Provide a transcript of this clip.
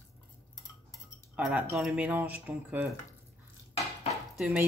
Voilà, dans le mélange donc de maïs.